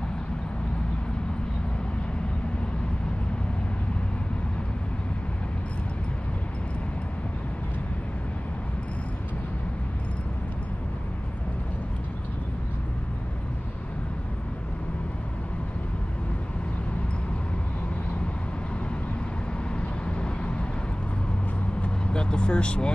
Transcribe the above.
Got the first one.